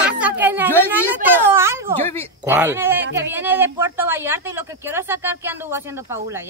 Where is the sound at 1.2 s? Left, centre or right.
Centre.